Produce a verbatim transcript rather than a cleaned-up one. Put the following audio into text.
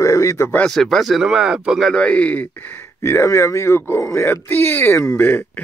Bebito, pase, pase nomás, póngalo ahí. Mirá mi amigo cómo me atiende.